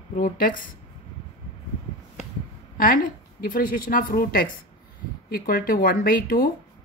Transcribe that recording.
Root x and differentiation of root x equal to 1 by 2.